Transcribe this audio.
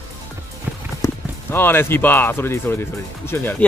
ああ、ナイスキーパー。それでいい、それでいい、それでいい。後ろにある。い。